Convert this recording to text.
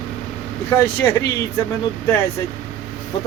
І хай ще гріється минут 10.